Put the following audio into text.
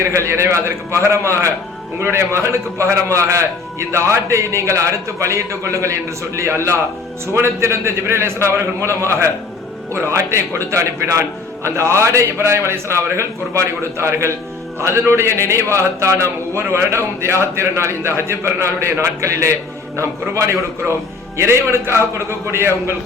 எனவே அதற்கு பகரமாக, உங்களுடைய மகனுக்கு பகரமாக இந்த ஆட்டை நீங்கள் அறுத்து பலியிட்டுக் கொள்ளுங்கள் என்று சொல்லி அல்லாஹ் சுவனத்திலிருந்து ஜிப்ரீல் அலைஹிஸ்ஸலாம் அவர்கள் மூலமாக ஒரு ஆட்டை கொடுத்து அனுப்பினான். அந்த ஆடை இப்ராஹிம் அலைஹிஸ்ஸலாம் அவர்கள் குர்பானி கொடுத்தார்கள். அதனுடைய நினைவாகத்தான் நாம் ஒவ்வொரு வருடமும் தியாக திருநாள், இந்த ஹஜ் பெருநாளுடைய நாட்களிலே நாம் குர்பானி கொடுக்கிறோம். இறைவனுக்காக கொடுக்கக்கூடிய உங்கள்